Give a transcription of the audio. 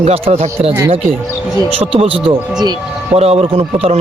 গাছতলায় থাকতে রাজি নাকি? জি। সত্যি বলছো তো? জি। পরে আবার কোনো প্রতারণা।